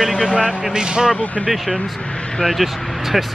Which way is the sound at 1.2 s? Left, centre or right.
Left.